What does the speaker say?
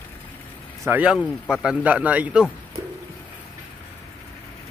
Sayang, patanda na ito.